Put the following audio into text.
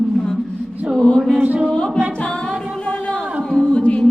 షోడశోపచారులలో.